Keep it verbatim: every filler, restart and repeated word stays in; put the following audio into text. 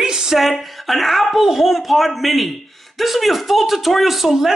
Reset an Apple HomePod Mini. This will be a full tutorial, so let's